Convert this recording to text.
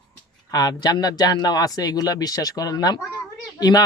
আর জান্নাত জাহান্নাম আছে এগুলা বিশ্বাস করার নাম ঈমান।